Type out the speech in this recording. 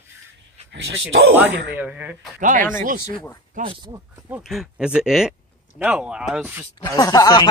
There's a store. Freaking bugging me over here. Guys, look. Sewer. Guys, look, look. Is it it? No, I was just saying.